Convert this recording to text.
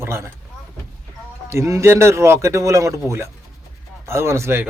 ഇറാനെ. ഇന്ത്യന്റെ ഒരു റോക്കറ്റ് പോലും അങ്ങോട്ട് പോകില്ല, അത് മനസ്സിലായി.